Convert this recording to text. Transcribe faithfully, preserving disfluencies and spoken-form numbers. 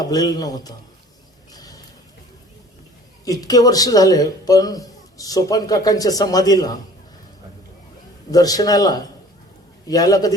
लाभलेलं नव्हतं. इतके वर्ष झाले, पण सोपान काकांच्या समाधीला दर्शनाला यायला कधी.